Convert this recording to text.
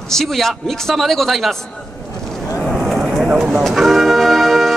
渋谷美久様でございます。